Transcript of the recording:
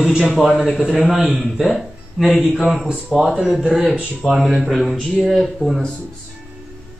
Ducem palmele către înainte, ne ridicăm cu spatele drept și palmele în prelungire până sus.